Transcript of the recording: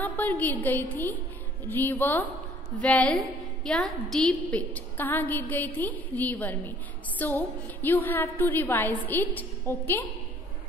पर गिर गई थी? रिवर, वेल या डीप पिट? कहाँ गिर गई थी? रिवर में। So you have to revise it, okay.